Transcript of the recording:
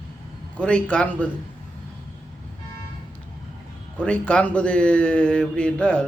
குறை காண்பது. குறை காண்பது எப்படி என்றால்,